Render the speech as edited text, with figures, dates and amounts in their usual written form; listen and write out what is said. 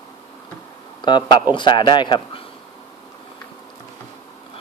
ก็ปรับองศาได้ครับ